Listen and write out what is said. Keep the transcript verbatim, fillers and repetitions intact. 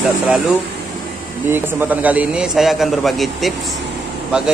Sehat selalu. Di kesempatan kali ini saya akan berbagi tips.